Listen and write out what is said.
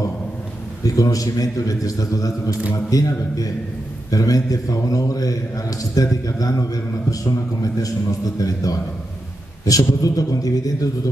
Riconoscimento che ti è stato dato questa mattina, perché veramente fa onore alla città di Cardano avere una persona come te sul nostro territorio e soprattutto condividendo tutto.